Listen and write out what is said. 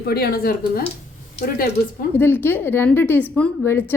പൊടിയാണ് ചേർക്കുന്നത്, 1 table spoon. ഇതിലേക്ക് 2 ടീസ്പൂൺ വെളിച്ചെണ്ണ.